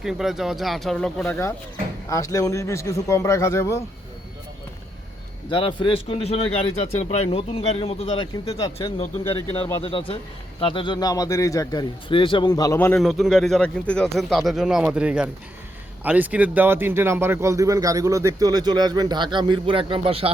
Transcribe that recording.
Price চাওয়া হচ্ছে 18 লক্ষ টাকা। আসলে 19-20 কিছু কম রাখা যাবো। যারা ফ্রেশ কন্ডিশনের গাড়ি চাচ্ছেন, প্রায় নতুন গাড়ির মতো যারা কিনতে চাচ্ছেন, নতুন গাড়ি কেনার বাজেট আছে, তাদের জন্য আমাদের এই জ্যাক গাড়ি। ফ্রেশ এবং ভালো মানের নতুন গাড়ি যারা কিনতে চাচ্ছেন, তাদের জন্য আমাদের এই গাড়ি। আর স্ক্রিনের দেওয়া তিনটে নাম্বারে কল দিবেন। গাড়িগুলো দেখতে হলে চলে আসবেন ঢাকা মিরপুর 1 নম্বর।